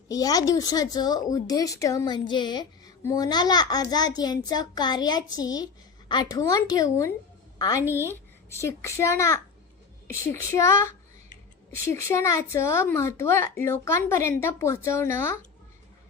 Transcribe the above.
या दिवसाचं उद्दिष्ट म्हणजे मौलाना आझाद यांच्या कार्याची आठवण ठेवून आणि शिक्षणाचं महत्त्व लोकांपर्यंत पोहोचवणं.